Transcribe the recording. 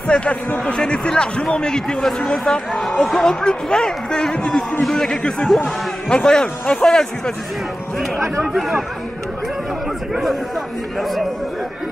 La saison prochaine et c'est largement mérité, on va suivre ça encore au plus près. Vous avez vu Dimitri Boudaud il y a quelques secondes. Incroyable, incroyable ce qui se passe ici. Merci.